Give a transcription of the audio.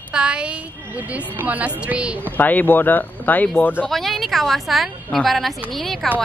Thai Buddhist Monastery. Thai Boda. Pokoknya ini kawasan di Varanasi ini kawasan.